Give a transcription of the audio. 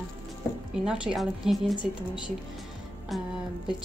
inaczej, ale mniej więcej to musi być.